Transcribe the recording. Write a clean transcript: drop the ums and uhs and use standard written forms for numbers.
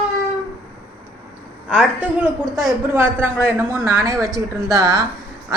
அடுத்தவங்களுக்கு கொடுத்தா எப்படி வளர்த்துறாங்களோ என்னமோ, நானே வச்சுக்கிட்டு இருந்தா.